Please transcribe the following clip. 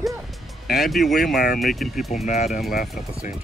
Andy Waymire making people mad and laugh at the same time.